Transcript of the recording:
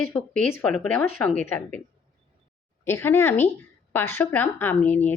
Facebook page follow করে আমার সঙ্গে থাকবেন। এখানে আমি 500 গ্রাম আম নিয়ে নিয়েছি।